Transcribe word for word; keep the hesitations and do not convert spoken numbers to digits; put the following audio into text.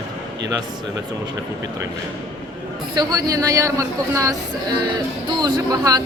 і нас на цьому шляху підтримує. Сьогодні на ярмарку в нас е, дуже багато.